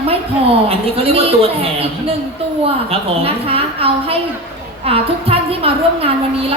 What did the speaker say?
ไม่พอ อันนี้เขาเรียกว่าตัวแถม มีจกอีกหนึ่งตัว ครับผม นะคะ เอาให้ทุกท่านที่มาร่วมงานวันนี้